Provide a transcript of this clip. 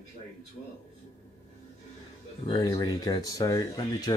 Really, really good. So let me just